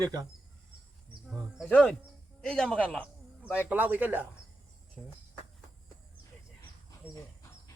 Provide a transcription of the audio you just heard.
একটা। খাইছুন? এই যে আমাকে আল্লাহ ভাই, একটা লাভ হয়ে গেল। এই যে।